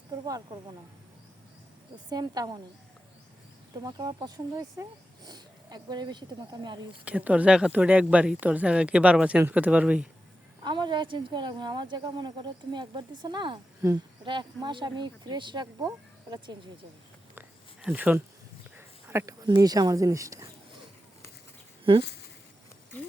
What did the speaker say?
করবো আর করবো না। তো সেম তেমনই তোমাকে আমার পছন্দ হয়েছে, একবারে বেশি তোমাকে আমি আর ইউজ কে তোর জায়গা তো এটা একবারই, তোর জায়গা কি বারবার চেঞ্জ করতে পারবি? আমার জায়গা চেঞ্জ করা লাগবে না। আমার জায়গা মনে করো তুমি একবার দিছো না, ওটা এক মাস আমি ফ্রেশ রাখবো, ওটা চেঞ্জ হয়ে যাবে। হ্যাঁ, শোন, আরেকটা নিস আমার জিনিসটা। হুম।